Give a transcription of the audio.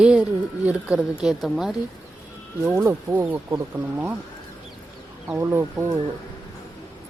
வேர் இருக்கிறதுக்கு ஏற்ற மாதிரி எவ்வளோ பூவை கொடுக்கணுமோ அவ்வளோ பூ.